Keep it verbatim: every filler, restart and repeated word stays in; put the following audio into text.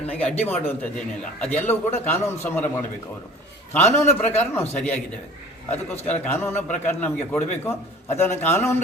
ಅಡ್ಡಿ ಮಾಡುವಂಥದ್ದೇನಿಲ್ಲ. ಅದೆಲ್ಲವೂ ಕೂಡ ಕಾನೂನು ಸಮರ ಮಾಡಬೇಕು ಅವರು. ಕಾನೂನು ಪ್ರಕಾರ ನಾವು ಸರಿಯಾಗಿದ್ದೇವೆ. ಅದಕ್ಕೋಸ್ಕರ ಕಾನೂನು ಪ್ರಕಾರ ನಮಗೆ ಕೊಡಬೇಕು. ಅದನ್ನು ಕಾನೂನು.